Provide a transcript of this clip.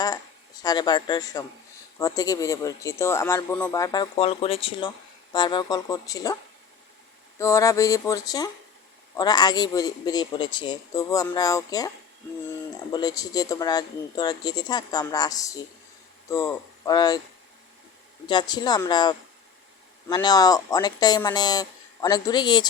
12:30টার সময় ঘর থেকে বেরিয়ে পড়েছি। তো আমার বোনও বারবার কল করেছিল, বারবার কল করছিল। তো ওরা বেরিয়ে পড়ছে, ওরা আগেই বেরিয়ে পড়েছে। তবু আমরা ওকে বলেছি যে তোরা যেতে থাক, তো আমরা আসছি। তো ওরা যাচ্ছিলো, আমরা মানে অনেকটাই মানে অনেক দূরে গিয়েছে।